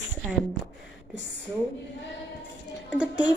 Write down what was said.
I'm to show. The